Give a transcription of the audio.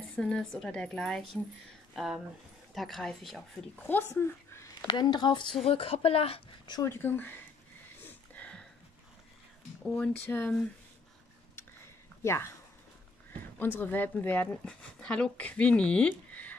Ist oder dergleichen. Da greife ich auch für die großen Wenn drauf zurück. Hoppala, Entschuldigung. Und ja, unsere Welpen werden... Hallo Quinny.